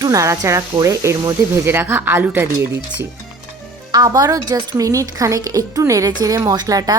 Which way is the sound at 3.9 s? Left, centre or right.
Right.